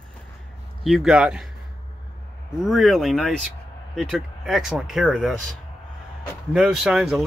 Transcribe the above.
You've got really nice, they took excellent care of this. No signs of